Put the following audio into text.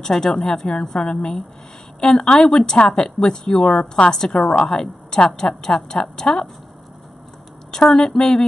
Which I don't have here in front of me. And I would tap it with your plastic or rawhide. Tap, tap, tap, tap, tap. Turn it maybe.